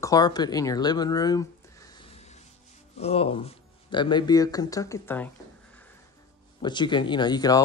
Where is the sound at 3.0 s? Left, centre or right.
Centre.